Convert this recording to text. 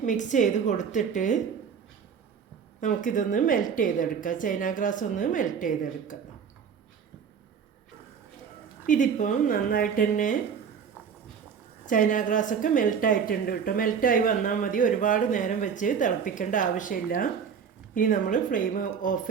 Mix ചെയ്ത് കൊടുത്തിട്ട് നമുക്കിതൊന്ന് മെൽറ്റ് ചെയ്തെടുക്കാം. ചൈന ഗ്രാസ് ഒന്ന് മെൽറ്റ് ചെയ്തെടുക്കാം. ഇതിപ്പം നന്നായിട്ട് തന്നെ ചൈന ഗ്രാസൊക്കെ മെൽറ്റായിട്ടുണ്ട് കേട്ടോ. മെൽറ്റായി വന്നാൽ മതി, ഒരുപാട് നേരം വെച്ച് തിളപ്പിക്കേണ്ട ആവശ്യമില്ല. ഇനി നമ്മൾ ഫ്ലെയിം ഓഫ്